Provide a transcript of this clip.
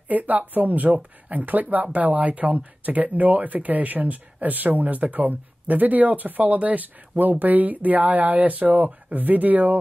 Hit that thumbs up and click that bell icon to get notifications as soon as they come. The video to follow this will be the IISO video.